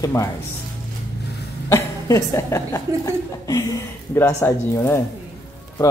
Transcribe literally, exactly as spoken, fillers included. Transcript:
O que mais? Engraçadinho, né?